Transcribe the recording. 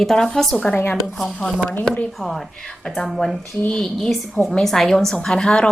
ต้อนรับเข้าสู่การรายงานบุญครองพร Morning Report ประจำวันที่ 26 เมษายน